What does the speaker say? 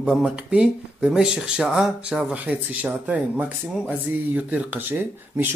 במקפיא במשך שעה, שעה וחצי, שעתיים מקסימום, אז יהיה יותר קשה.